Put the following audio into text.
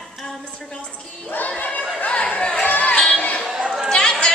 Ms. Rogalski? That